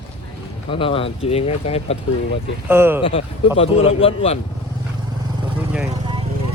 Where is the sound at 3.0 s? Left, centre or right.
Centre.